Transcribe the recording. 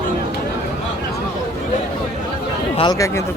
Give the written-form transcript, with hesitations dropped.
হালকা কিন্তু।